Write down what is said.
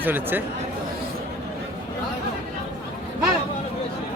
চলেছে।